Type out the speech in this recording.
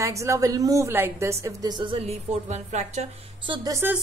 Maxilla will move like this if this is a Le Fort 1 fracture. So this is